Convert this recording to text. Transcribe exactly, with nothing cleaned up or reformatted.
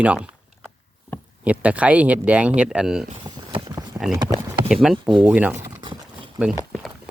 พี่น้อง เห็ดตะไคร้เห็ดแดงเห็ดอัน อันนี้เห็ดมันปูพี่น้อง เบิ่ง